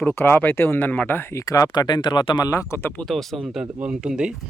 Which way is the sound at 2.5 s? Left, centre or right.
Left.